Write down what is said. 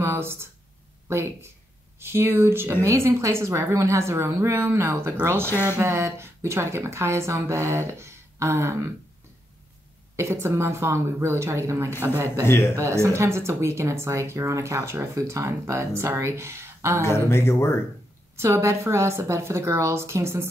Most like huge, amazing places where everyone has their own room. No, the girls share a bed. We try to get Micaiah's own bed. If it's a month long, we really try to get them like a bed bed. But sometimes it's a week and it's like you're on a couch or a futon, but sorry. Gotta make it work. So a bed for us, a bed for the girls. Kingston.